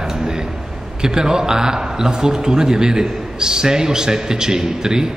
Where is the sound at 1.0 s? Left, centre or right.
Right.